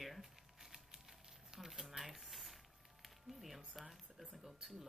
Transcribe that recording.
Here. This one is a nice medium size. It doesn't go too